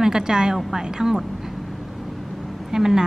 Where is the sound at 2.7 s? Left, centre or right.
Centre.